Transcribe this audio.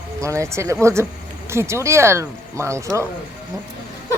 মানে ছেলে বলছে খিচুড়ি আর মাংস।